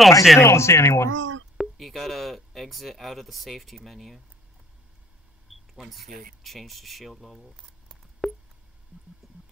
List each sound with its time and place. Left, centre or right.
0.0 s speech: centre
0.4 s speech: left
1.6 s speech: centre
5.5 s a sound: centre
5.9 s speech: centre
9.2 s music: centre